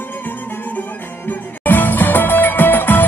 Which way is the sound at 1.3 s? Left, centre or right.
Left.